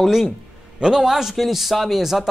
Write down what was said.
Lin. Eu não acho que eles sabem exatamente.